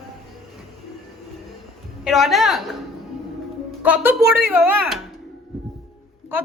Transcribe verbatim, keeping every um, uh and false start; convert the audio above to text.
রনক, কত পড়বি বাবা?